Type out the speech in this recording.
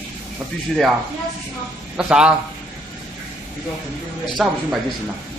那必须的呀。你要吃什么？那啥？下午去买就行了。